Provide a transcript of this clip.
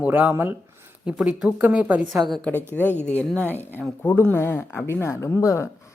உறாமல் இப்படி தூக்கமே பரிசாக கிடைக்குதே, இது என்ன கொடுமை அப்படின்னு ரொம்ப.